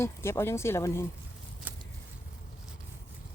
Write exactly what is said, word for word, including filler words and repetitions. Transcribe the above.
เก็บเอาจังซี่ละบัดนี้